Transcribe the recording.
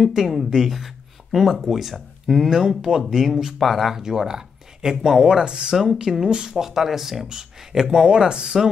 Entender uma coisa: não podemos parar de orar. É com a oração que nos fortalecemos. É com a oração.